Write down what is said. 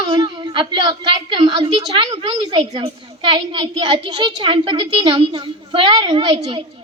आपलं कार्यक्रम अगदी छान उठून दिसायचं, कारण की ते अतिशय छान पद्धतीनं फळा रंगवायचे.